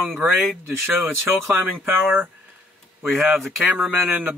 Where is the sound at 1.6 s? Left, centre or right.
Right.